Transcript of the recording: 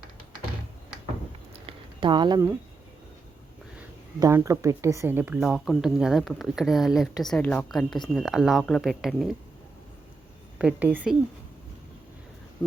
తాళము దాంట్లో పెట్టేసేయండి. ఇప్పుడు లాక్ ఉంటుంది కదా, ఇప్పుడు ఇక్కడ left side lock కనిపిస్తుంది కదా, ఆ లాక్లో పెట్టండి. పెట్టేసి.